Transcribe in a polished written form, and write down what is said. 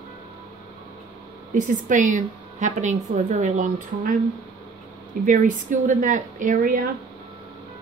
This has been happening for a very long time. You're very skilled in that area.